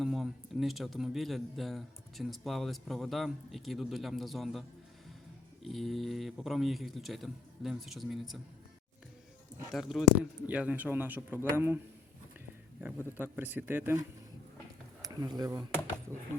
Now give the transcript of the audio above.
Нижче автомобіля, де чи не сплавились провода, які йдуть до лямбда зонда. І попробуємо їх відключити. Подивимося, що зміниться. І так, друзі, я знайшов нашу проблему. Як би то так присвітити? Можливо, телефон.